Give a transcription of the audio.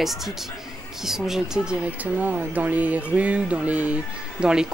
Plastiques qui sont jetés directement dans les rues, dans les.